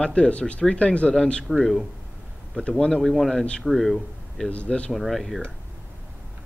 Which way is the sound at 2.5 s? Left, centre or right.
Centre.